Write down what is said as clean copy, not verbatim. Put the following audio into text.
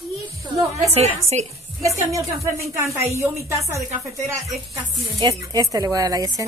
No, es Sí, sí. Es que a mí el café me encanta y yo mi taza de cafetera es casi de medio. Este le voy a dar a la Yesenia.